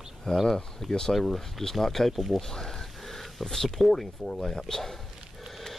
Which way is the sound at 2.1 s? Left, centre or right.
Centre.